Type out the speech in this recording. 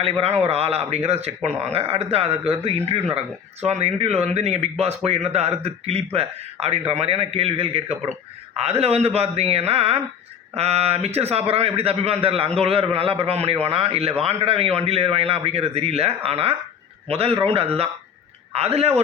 கேலிபரான ஒரு ஆளா அப்படிங்கிறத செக் பண்ணுவாங்க. அடுத்து அதுக்கு வந்து இன்டர்வியூ நடக்கும். ஸோ அந்த இன்டர்வியூவில் வந்து நீங்கள் பிக் பாஸ் போய் என்னத்தை அறுத்து கிழிப்ப அப்படின்ற மாதிரியான கேள்விகள் கேட்கப்படும். அதில் வந்து பார்த்தீங்கன்னா மிச்சர் சாப்பிட்றவன் எப்படி தப்பிப்பான்னு தெரில. அங்கே ஒழுங்கா நல்லா பெர்ஃபார்ம் பண்ணிடுவானா இல்லை வாண்டடாக இவங்க வண்டியில் ஏறுவாங்களா அப்படிங்கிறது தெரியல. ஆனால் முதல் ரவுண்டு அதுதான். அதில் ஒரு